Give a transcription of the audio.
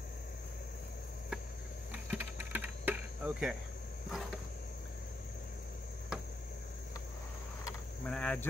Okay. I'm gonna add